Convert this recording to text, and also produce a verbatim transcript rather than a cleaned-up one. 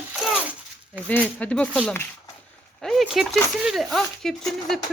Evet, hadi bakalım. Ay, kepçesini de, ah, kepçemizi de.